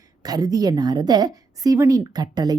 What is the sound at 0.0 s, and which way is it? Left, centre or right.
A woman's voice, centre.